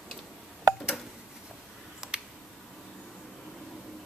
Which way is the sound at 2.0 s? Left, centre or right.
Centre.